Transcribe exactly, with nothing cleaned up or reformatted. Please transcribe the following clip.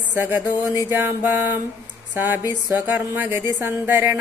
സഗതോ നിജാംബാം സാപി സ്വകർമ്മഗതിസന്തരണ.